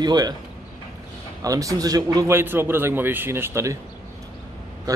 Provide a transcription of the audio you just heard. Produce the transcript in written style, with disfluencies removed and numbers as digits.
Je. Ale myslím si, že Uruguay třeba bude zajímavější než tady.